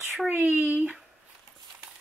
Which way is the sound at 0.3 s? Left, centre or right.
Right.